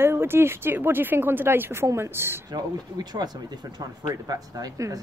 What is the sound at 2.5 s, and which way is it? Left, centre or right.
Speech, right.